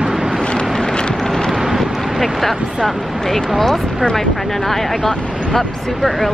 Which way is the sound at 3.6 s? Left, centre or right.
Centre.